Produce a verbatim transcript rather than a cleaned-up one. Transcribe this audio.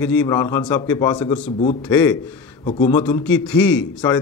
कि जी इमरान खान साहब के पास अगर सबूत थे, हुकूमत उनकी थी, साढ़े।